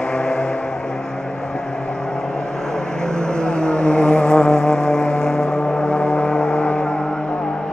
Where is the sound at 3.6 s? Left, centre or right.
Centre.